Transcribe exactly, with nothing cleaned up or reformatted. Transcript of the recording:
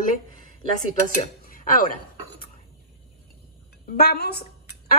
La situación. Ahora, vamos a